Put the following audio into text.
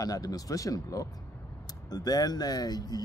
An administration block. Then